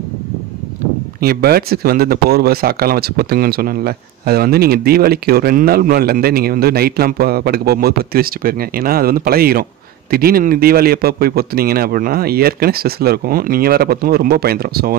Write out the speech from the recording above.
நீங்கள் பேர்ட்ஸுக்கு வந்து இந்த போர்வை சாக்கெல்லாம் வச்சு பொத்துங்கன்னு சொன்னேன்ல, அதை வந்து நீங்கள் தீபாவளிக்கு ஒரு 2 நாள் முன்னாடிலேருந்தே நீங்கள் வந்து நைட்லாம் படுக்க போகும்போது பொத்தி வச்சுட்டு போயிருங்க. ஏன்னா அது வந்து பழகிரும். திடீர்னு தீபாவளி எப்போ போய் பொத்துனீங்கன்னா அப்படின்னா ஏற்கனவே ஸ்ட்ரெஸ்ஸில் இருக்கும், நீங்கள் வேறு பொத்தும்போது ரொம்ப பயந்துடும். ஸோ.